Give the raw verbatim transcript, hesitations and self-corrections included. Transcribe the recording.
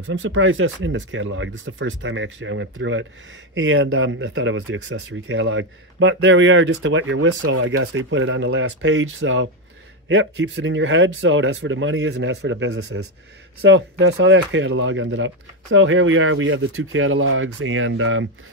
I'm surprised that's in this catalog. This is the first time actually I went through it, and um, I thought it was the accessory catalog. But there we are, just to wet your whistle. I guess they put it on the last page, so yep, keeps it in your head. So that's where the money is, and that's where the business is. So that's how that catalog ended up. So here we are. We have the two catalogs, and um,